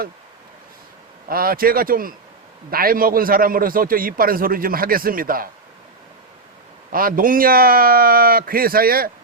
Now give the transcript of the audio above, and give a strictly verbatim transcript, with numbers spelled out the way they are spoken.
아, 제가 좀 나이 먹은 사람으로서 좀 입 바른 소리 좀 하겠습니다. 아, 농약 회사에.